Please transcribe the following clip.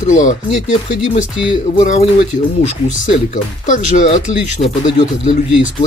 Нет необходимости выравнивать мушку с селиком. Также отлично подойдет для людей с